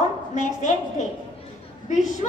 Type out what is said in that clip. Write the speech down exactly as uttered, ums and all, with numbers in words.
में से थे। विश्व।